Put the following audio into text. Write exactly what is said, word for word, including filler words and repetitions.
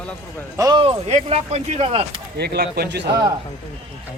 हो, एक लाख पंचवीस हजार. एक लाख पंचवीस हजार. हा.